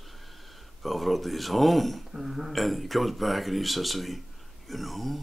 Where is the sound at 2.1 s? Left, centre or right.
Centre.